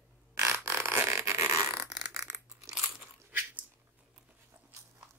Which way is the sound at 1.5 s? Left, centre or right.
Right.